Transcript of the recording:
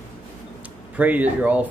Pray that you're all